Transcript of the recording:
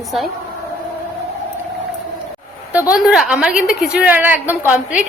তো বন্ধুরা, আমার কিন্তু খিচুড়ি রান্না একদম কমপ্লিট।